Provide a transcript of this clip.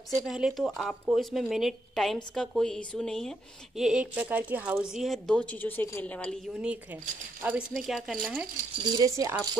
सबसे पहले तो आपको इसमें मिनट टाइम्स का कोई इशू नहीं है। ये एक प्रकार की हाउजी है, दो चीज़ों से खेलने वाली, यूनिक है। अब इसमें क्या करना है, धीरे से आपको।